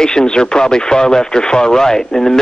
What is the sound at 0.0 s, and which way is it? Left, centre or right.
Speech, left.